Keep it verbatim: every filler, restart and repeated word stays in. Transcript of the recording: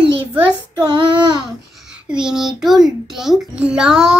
Liver strong. We need to drink lot.